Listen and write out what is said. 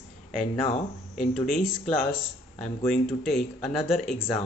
And now in today's class I am going to take another example.